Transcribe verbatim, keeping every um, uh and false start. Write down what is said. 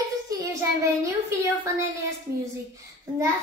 Leuk dat jullie hier zijn bij een nieuwe video van Elias Music. Vandaag